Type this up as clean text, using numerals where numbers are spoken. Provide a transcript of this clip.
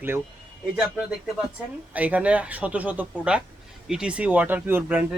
এই যে আপনারা দেখতে পাচ্ছেন এখানে শত শত product ETC water pure ব্র্যান্ডের।